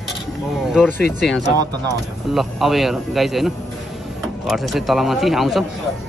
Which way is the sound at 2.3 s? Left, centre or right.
Centre.